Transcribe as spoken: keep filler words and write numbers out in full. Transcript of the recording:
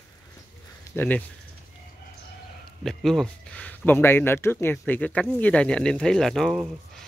Đây anh em, đẹp đúng không? Cái bông đây nở trước nha, thì cái cánh dưới đây này anh em thấy là nó.